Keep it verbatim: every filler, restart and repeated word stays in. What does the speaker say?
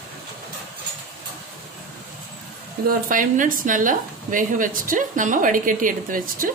இது ஒரு five minutes நல்லா வேக வச்சுட்டு நம்ம வடிகட்டி எடுத்து வச்சுட்டு.